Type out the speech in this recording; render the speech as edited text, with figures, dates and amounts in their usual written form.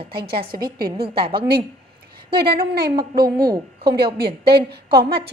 Thanh tra xe buýt tuyến Lương Tài Bắc Ninh. Người đàn ông này mặc đồ ngủ, không đeo biển tên, có mặt.